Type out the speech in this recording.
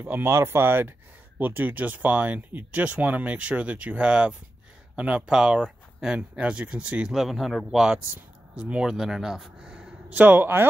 A modified will do just fine. You just want to make sure that you have enough power, and as you can see, 1100 watts is more than enough. So I